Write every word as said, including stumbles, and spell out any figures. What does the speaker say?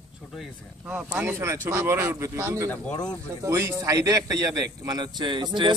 ছোট হয়ে গেছে। সমস্যা নাই, ছবি বড়ই উঠবে, তুমি তুলতে না, বড় উঠবে। ওই সাইডে একটা ইয়া দেখ, মানে হচ্ছে।